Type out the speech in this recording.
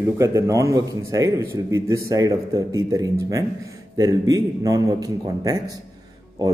Look at the non-working side, which will be this side of the teeth arrangement. There will be non-working contacts.